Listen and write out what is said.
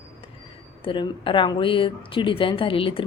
तर रांगोळीची डिझाईन झालेली तर.